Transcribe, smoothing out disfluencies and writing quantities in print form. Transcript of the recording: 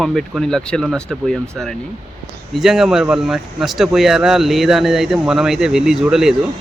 పెట్టుకొని లక్షల్లో నష్టపోయాం సార్ అని. నిజంగా మరి వాళ్ళు నష్టపోయారా లేదా అనేది అయితే మనమైతే వెళ్ళి చూడలేదు.